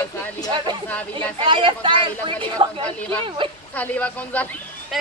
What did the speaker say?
Saliva con sábila, Ahí está el saliva con saliva, saliva con saliva con saliva.